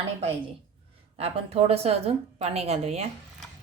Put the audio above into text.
पाणी पाहिजे. आपण थोडंसं अजून पाणी घालूया.